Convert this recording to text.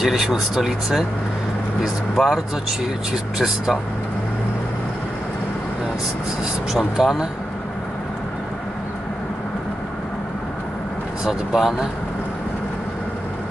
Widzieliśmy w stolicy, jest bardzo czysto. Jest sprzątane, zadbane.